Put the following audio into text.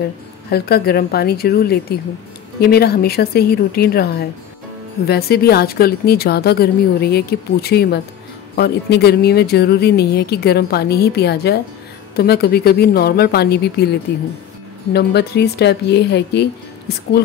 हल्का गर्म पानी ज़रूर लेती हूँ। ये मेरा हमेशा से ही रूटीन रहा है। वैसे भी आजकल इतनी ज़्यादा गर्मी हो रही है कि पूछो ही मत, और इतनी गर्मी में ज़रूरी नहीं है कि गर्म पानी ही पिया जाए, तो मैं कभी-कभी नॉर्मल पानी भी पी लेती हूँ। नंबर 3 स्टेप ये है कि स्कूल।